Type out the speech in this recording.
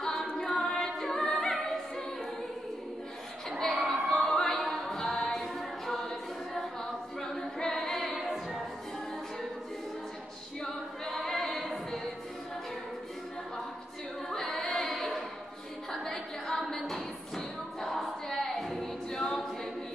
I'm your daisy, and baby, for you I would fall from grace just to touch your face. If you walked away, I beg you on my knees to stay. Don't leave me.